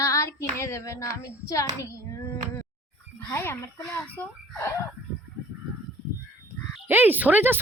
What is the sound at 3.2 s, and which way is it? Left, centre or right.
Speech, left.